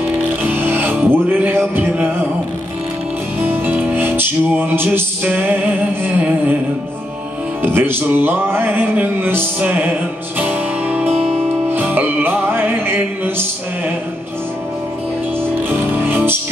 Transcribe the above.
Would it help you now to understand? There's a line in the sand, a line in the sand. It's